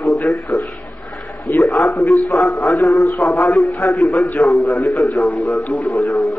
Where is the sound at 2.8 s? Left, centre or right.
Left.